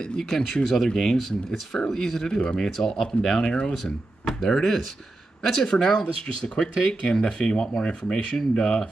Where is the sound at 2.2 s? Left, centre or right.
Left.